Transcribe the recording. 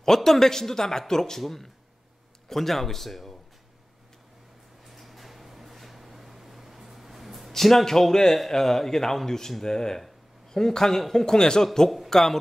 어떤 백신도 다 맞도록 지금 권장하고 있어요. 지난 겨울에 이게 나온 뉴스인데 홍콩에서 독감으로.